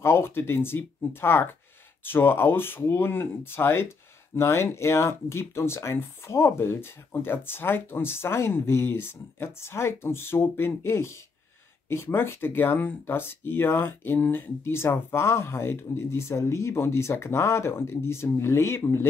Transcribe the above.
brauchte den siebten Tag zur Ausruhenzeit. Nein, er gibt uns ein Vorbild und er zeigt uns sein Wesen. Er zeigt uns, so bin ich. Ich möchte gern, dass ihr in dieser Wahrheit und in dieser Liebe und dieser Gnade und in diesem Leben lebt.